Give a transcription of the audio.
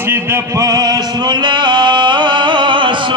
د پسرو.